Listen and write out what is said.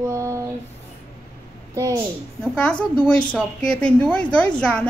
Três. No caso, duas só, porque tem dois A, né?